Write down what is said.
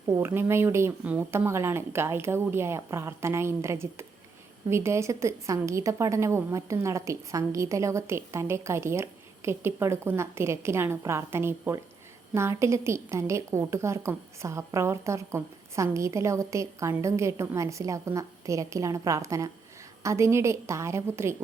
പൂർണിമയുടെയും മൂത്ത മകളാണ് ഗായിക കൂടിയായ പ്രാർത്ഥന ഇന്ദ്രജിത്ത്. വിദേശത്ത് സംഗീത പഠനവും മറ്റും നടത്തി സംഗീതലോകത്തെ തന്റെ കരിയർ കെട്ടിപ്പടുക്കുന്ന തിരക്കിലാണ് പ്രാർത്ഥനയിപ്പോൾ. നാട്ടിലെത്തി തന്റെ കൂട്ടുകാർക്കും സഹപ്രവർത്തകർക്കും സംഗീതലോകത്തെ കണ്ടും കേട്ടും മനസ്സിലാക്കുന്ന തിരക്കിലാണ് പ്രാർത്ഥന. അതിനിടെ താരപുത്രി.